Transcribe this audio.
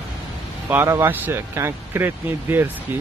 Fara вообще конкретный дерзкий.